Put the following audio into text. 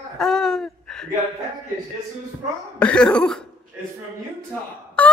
We got a package. Guess who it's from? Who? It's from Utah.